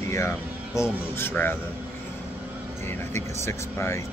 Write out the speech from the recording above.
The Bullmoose rather, in I think a 6 by